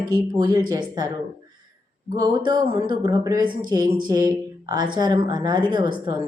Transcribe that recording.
పూజలు చేస్తారు. గోవుతో ముందు గృహప్రవేశం చేయించే ఆచారం అనాదిగా వస్తోంది.